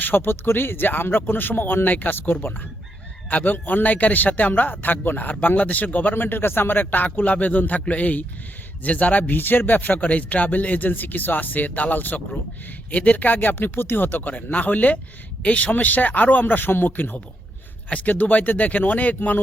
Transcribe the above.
শপথ করি যে আমরা কোনো সময় অন্যায় কাজ করব না এবং অন্যায়কারীর সাথে আমরা থাকব না। আর বাংলাদেশের গভর্নমেন্টের কাছে আমার একটা আকুল আবেদন থাকলো এই যে যারা ভিসের ব্যবসা করে, এই ট্রাভেল এজেন্সি কিছু আছে, দালাল চক্র, এদেরকে আগে আপনি প্রতিহত করেন, না হলে এই সমস্যায় আরও আমরা সম্মুখীন হব। আজকে দুবাইতে দেখেন অনেক মানুষ।